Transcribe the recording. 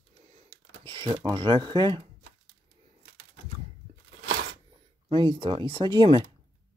Trzy orzechy. No i co? I sadzimy.